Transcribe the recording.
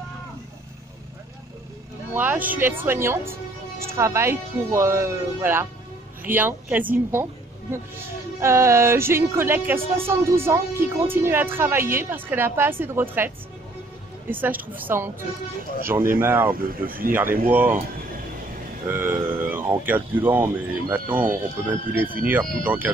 Moi, je suis aide-soignante. Je travaille pour, voilà, rien quasiment. J'ai une collègue qui a 72 ans qui continue à travailler parce qu'elle n'a pas assez de retraite. Et ça, je trouve ça honteux. J'en ai marre de finir les mois en calculant, mais maintenant on peut même plus les finir tout en calculant.